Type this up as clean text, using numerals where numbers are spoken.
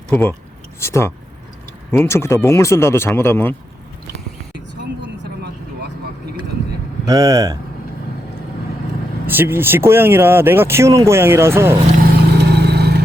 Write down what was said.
봐봐, 치타. 엄청 크다. 먹물 쏜다도 잘못하면. 처음 보는 사람한테도 와서 막 비비던데. 네. 집 고양이라 내가 키우는 고양이라서.